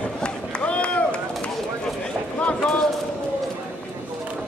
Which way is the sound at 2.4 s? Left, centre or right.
Left.